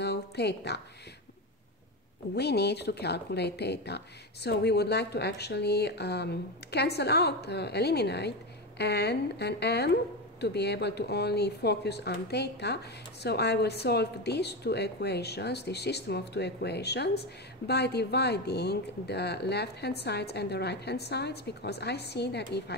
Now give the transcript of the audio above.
Know theta. We need to calculate theta. So we would like to actually cancel out, eliminate n and m to be able to only focus on theta. So I will solve these two equations, the system of two equations, by dividing the left-hand sides and the right-hand sides, because I see that if I